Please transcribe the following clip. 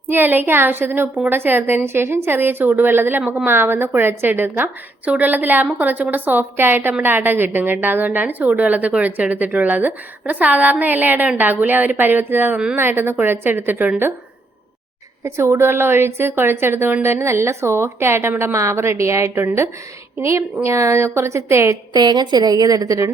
ഇനി അതിലേക്ക് ആവശ്യത്തിന് ഉപ്പും കൂടെ ചേർത്തതിന് ശേഷം ചെറിയ ചൂടുവെള്ളത്തിൽ നമുക്ക് മാവൊന്ന് കുഴച്ചെടുക്കാം. ചൂടുവെള്ളത്തിലാകുമ്പോൾ കുറച്ചും കൂടെ സോഫ്റ്റ് ആയിട്ട് നമ്മുടെ അട കിട്ടും കേട്ടോ. അതുകൊണ്ടാണ് ചൂടുവെള്ളത്തിൽ കുഴച്ചെടുത്തിട്ടുള്ളത്. നമ്മുടെ സാധാരണ ഇലയട ഉണ്ടാക്കൂലേ, ആ ഒരു പരുവത്തിൽ നന്നായിട്ടൊന്ന് കുഴച്ചെടുത്തിട്ടുണ്ട്. ചൂടുവെള്ളം ഒഴിച്ച് കുഴച്ചെടുത്തുകൊണ്ട് തന്നെ നല്ല സോഫ്റ്റ് ആയിട്ട് നമ്മുടെ മാവ് റെഡിയായിട്ടുണ്ട്. ഇനി കുറച്ച് തേങ്ങ ചിരകിയതെടുത്തിട്ടുണ്ട്.